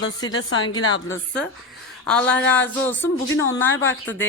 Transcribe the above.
Ablasıyla Songül ablası. Allah razı olsun. Bugün onlar baktı.